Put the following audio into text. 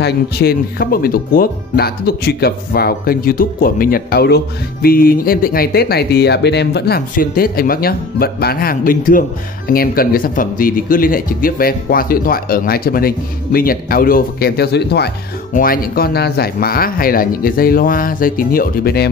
Thanh trên khắp mọi miền Tổ quốc đã tiếp tục truy cập vào kênh YouTube của Minh Nhật Audio. Vì những ngày Tết này thì bên em vẫn làm xuyên Tết anh bác nhé, vẫn bán hàng bình thường. Anh em cần cái sản phẩm gì thì cứ liên hệ trực tiếp với em qua số điện thoại ở ngay trên màn hình Minh Nhật Audio và kèm theo số điện thoại. Ngoài những con giải mã hay là những cái dây loa, dây tín hiệu thì bên em